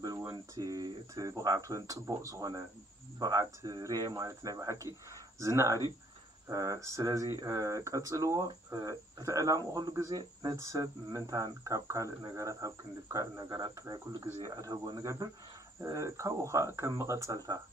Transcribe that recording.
እውን እቲ ብቕዓት እውን ፅቡቅ ዝኾነ ብቕዓት ርአ ማለት ናይ ብሓቂ ዝነኣድ እዩ። ስለዚ ቀፅልዎ። እቲ ዕላምኡ ኩሉ ግዜ ነቲ ሰብ ምንታን ካብ ካልእ ነገራት ኣብ ክንዲ ካልእ ነገራት ጥራይ ኩሉ ግዜ ኣድህቦ ንገብር፣ ካብኡ ከዓ ከም መቐፀልታ።